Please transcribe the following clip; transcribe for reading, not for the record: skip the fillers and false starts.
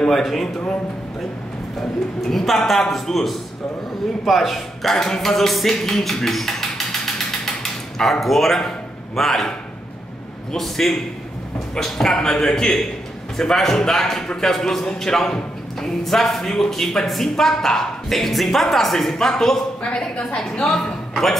Animadinho, então tá ali. Empatadas duas. Tá no empate. Cara, então vamos fazer o seguinte, bicho. Agora, Mari, você... Acho que cabe mais dois aqui. Você vai ajudar aqui, porque as duas vão tirar um desafio aqui pra desempatar. Tem que desempatar, vocês empatou. Mas vai ter que dançar de novo? Pode.